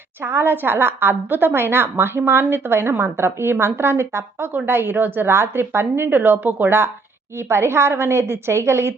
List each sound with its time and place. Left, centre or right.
0.2 s a woman's voice: right